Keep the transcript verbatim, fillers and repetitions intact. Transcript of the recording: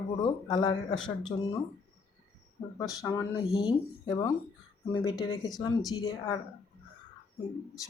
গুঁড়ো কালার আসার জন্য, তারপর সামান্য হিং এবং আমি বেটে রেখেছিলাম জিরে আর।